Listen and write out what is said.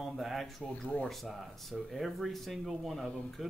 On the actual drawer size. So every single one of them could